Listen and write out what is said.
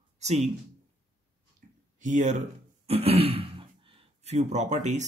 See here few properties.